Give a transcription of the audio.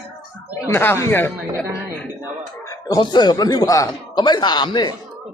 น้ำไง เขาเสิร์ฟแล้วนี่หว่าเขาไม่ถามนี่